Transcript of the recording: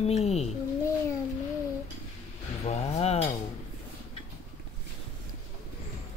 Yummy. Yummy, yummy. Wow.